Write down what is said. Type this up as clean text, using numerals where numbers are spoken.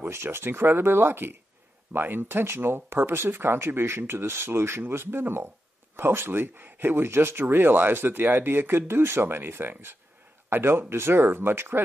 Was just incredibly lucky. My intentional, purposive contribution to the solution was minimal. Mostly, it was just to realize that the idea could do so many things. I don't deserve much credit.